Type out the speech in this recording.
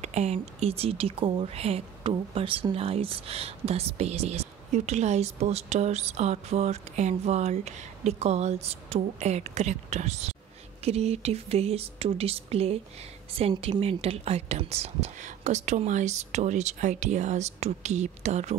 And easy decor hack to personalize the space. Utilize posters, artwork, and wall decals to add characters. Creative ways to display sentimental items. Customize storage ideas to keep the room.